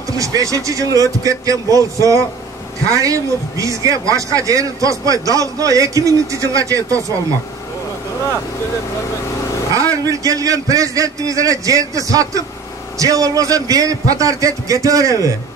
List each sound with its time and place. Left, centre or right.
0.2 s a man's voice: right
9.8 s a man's voice: right